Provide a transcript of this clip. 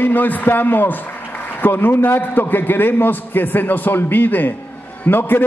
No estamos con un acto que queremos que se nos olvide. No queremos.